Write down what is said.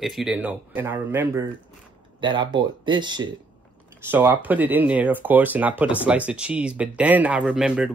If you didn't know. And I remembered that I bought this shit. So I put it in there, of course, and I put a slice of cheese. But then I remembered